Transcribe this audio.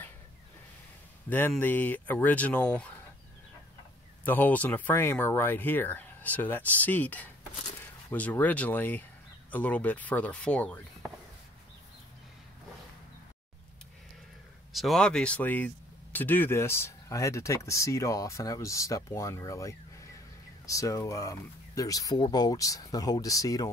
Then the holes in the frame are right here. So that seat was originally a little bit further forward. So obviously, to do this, I had to take the seat off, and that was step one, really. So there's four bolts that hold the seat on.